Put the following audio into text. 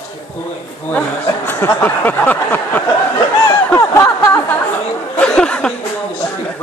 Kept pulling and pulling. I mean, people on the street.